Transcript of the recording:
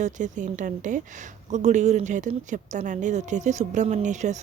వచ్చేసి ఏంటంటే ఒక గుడి గురించి అయితే మీకు చెప్తానండి. ఇది వచ్చేసి సుబ్రహ్మణ్యేశ్వర.